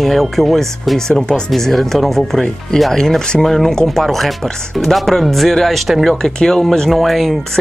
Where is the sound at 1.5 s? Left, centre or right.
Centre.